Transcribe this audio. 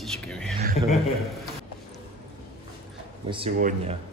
Мы сегодня.